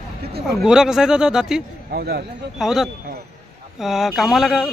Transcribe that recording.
गोरा कसा आहे दादा? दाती? अवदात. कामाला का?